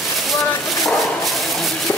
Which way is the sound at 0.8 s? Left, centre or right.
Centre.